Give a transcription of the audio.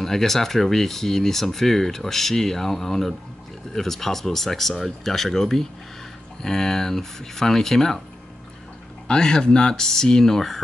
I guess after a week he needs some food, or she, I don't know if it's possible to sex Yarsagumba, and he finally came out. I have not seen or